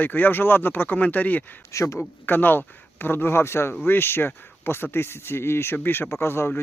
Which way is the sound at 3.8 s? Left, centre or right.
Left.